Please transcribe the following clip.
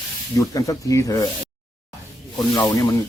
หยุดกันสักทีเถอะ คนเราเนี่ยมัน